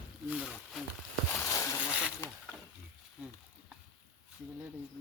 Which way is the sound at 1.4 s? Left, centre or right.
Left.